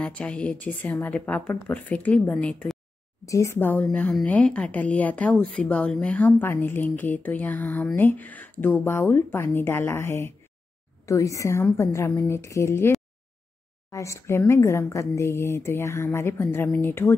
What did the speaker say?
चाहिए जिससे हमारे पापड़ परफेक्टली बने। तो जिस बाउल में हमने आटा लिया था उसी बाउल में हम पानी लेंगे। तो यहाँ हमने 2 बाउल पानी डाला है। तो इसे हम 15 मिनट के लिए फास्ट फ्लेम में गरम कर देंगे। तो यहाँ हमारे 15 मिनट हो।